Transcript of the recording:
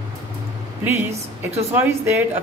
Please exercise that.